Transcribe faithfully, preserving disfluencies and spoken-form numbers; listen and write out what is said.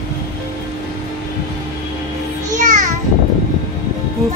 Yeah.